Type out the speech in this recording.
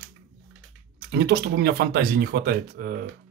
Не то чтобы у меня фантазии не хватает.